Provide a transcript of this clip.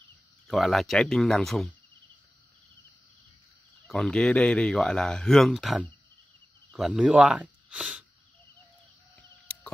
Gọi là trái tim nàng Phùng. Còn cái đây thì gọi là hương thần của nữ oa.